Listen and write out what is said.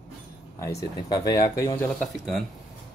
Aí você tem que a veiaca e onde ela tá ficando.